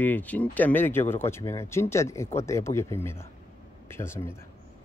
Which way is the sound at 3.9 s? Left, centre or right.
Centre.